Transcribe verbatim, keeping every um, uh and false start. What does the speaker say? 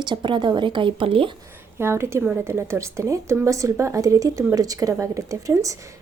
ಚಪ್ಪರದ ಅವರೆಕಾಯಿ ಪಲ್ಯ ಯಾವ ರೀತಿ ಮಾಡೋದನ್ನು ತೋರಿಸ್ತೇನೆ. ತುಂಬ ಸುಲಭ, ಅದೇ ರೀತಿ ತುಂಬ ರುಚಿಕರವಾಗಿರುತ್ತೆ ಫ್ರೆಂಡ್ಸ್.